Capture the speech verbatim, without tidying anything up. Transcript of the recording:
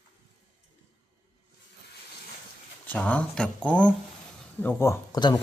자, 됐고, 요거 그 다음에.